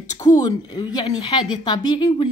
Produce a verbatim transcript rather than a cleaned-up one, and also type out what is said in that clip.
تكون يعني حادث طبيعي.